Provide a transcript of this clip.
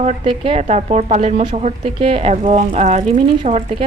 শহর থেকে, তারপর পালেরমো শহর থেকে এবং রিমিনি শহর থেকে।